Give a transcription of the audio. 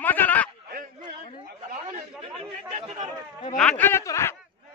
నాటకాలు చేస్తురా?